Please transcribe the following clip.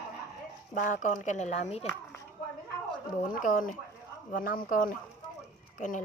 Ba con, cây này lá mít này. 4 con này và 5 con này. Cây này.